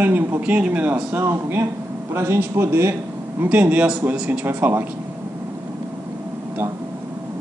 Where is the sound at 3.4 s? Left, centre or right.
Right.